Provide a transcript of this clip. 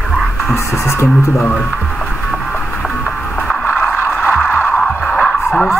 Nossa, essa skin é muito da hora. Só.